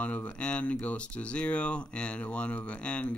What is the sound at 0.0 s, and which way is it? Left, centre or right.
Speech, left.